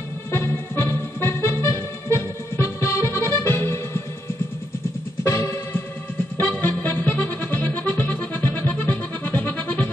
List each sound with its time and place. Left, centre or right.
0.3 s music: left
5.2 s music: left
6.3 s music: left